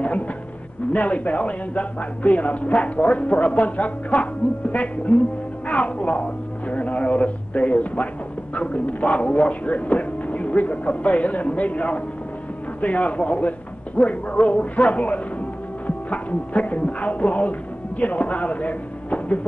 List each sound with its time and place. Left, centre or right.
0.9 s speech: left